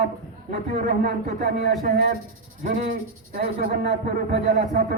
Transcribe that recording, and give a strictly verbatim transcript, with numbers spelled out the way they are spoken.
মতিউর রহমান তোতামিয়া সাহেব, যিনি এই জগন্নাথপুর উপজেলা ছাত্র।